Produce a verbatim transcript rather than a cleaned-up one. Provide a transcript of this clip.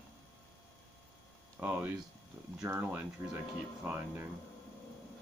Oh, these journal entries I keep finding.